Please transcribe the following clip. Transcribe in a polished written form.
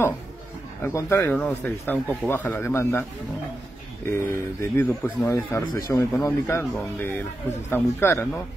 No, al contrario, ¿no? Está un poco baja la demanda, ¿no? Debido pues, ¿no?, a esta recesión económica donde las cosas están muy caras, ¿no?